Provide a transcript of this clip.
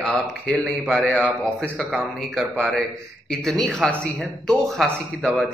आप खेल नहीं पा रहे, आप ऑफिस का काम नहीं कर पा रहे, इतनी खांसी है तो खांसी की दवा।